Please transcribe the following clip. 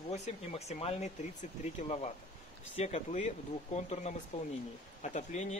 8 и максимальный 33 кВт. Все котлы в двухконтурном исполнении. Отопление.